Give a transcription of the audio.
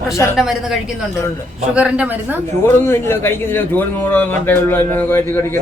പ്രഷറിന്റെ മരുന്ന് കഴിക്കുന്നുണ്ട്? ഷുഗറിന്റെ മരുന്ന്? ഷുഗറൊന്നും ഇല്ല, കഴിക്കുന്നില്ല. ഷുഗർ 100 കണ്ടേ ഉള്ളൂ, അതിനെ കയറ്റി.